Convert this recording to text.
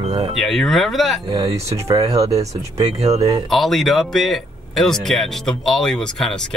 That. Yeah, you remember that? Yeah, you switch very held it, switch big held it. Ollied up it. It was sketch. The ollie was kind of sketch.